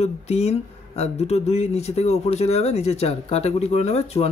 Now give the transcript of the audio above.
3 আর দুটো 2 নিচে থেকে ওপরে চলে যাবে, নিচে 4, কাটাকুটি করে নেবে 54।